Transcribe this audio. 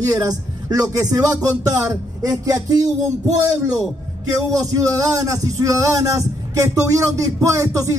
Lo que se va a contar es que aquí hubo un pueblo, que hubo ciudadanas y ciudadanas que estuvieron dispuestos y